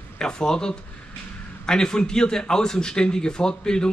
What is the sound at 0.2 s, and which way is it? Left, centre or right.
Speech, centre.